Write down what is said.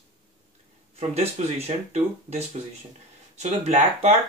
From this position to this position. So the black part